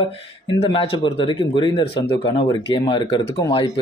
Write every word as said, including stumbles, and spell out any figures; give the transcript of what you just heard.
இந்த மேட்சை பொறுத்த வரைக்கும் குரீந்தர் சந்துக்கான ஒரு கேமாக இருக்கிறதுக்கும் வாய்ப்பு.